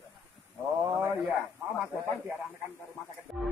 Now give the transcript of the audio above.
Oh iya, mau Mas Gopang diarahkan ke rumah sakit.